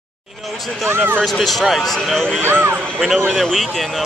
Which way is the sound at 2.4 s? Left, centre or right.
Right.